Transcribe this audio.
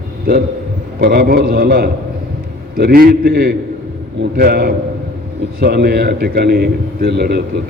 तर पराभव झाला तरी ते मोठ्या उत्साहाने या ठिकाणी ते लढत होते.